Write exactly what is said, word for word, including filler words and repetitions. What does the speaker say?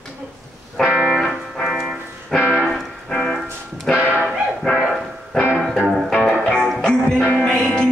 You've been making.